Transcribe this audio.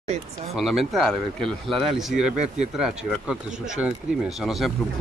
Fondamentale, perché l'analisi di reperti e tracce raccolte sul scena del crimine sono sempre un